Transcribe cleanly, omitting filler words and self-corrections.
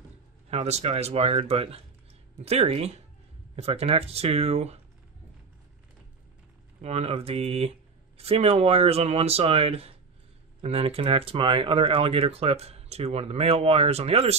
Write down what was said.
how this guy is wired, but in theory, if I connect to one of the female wires on one side and then connect my other alligator clip to one of the male wires on the other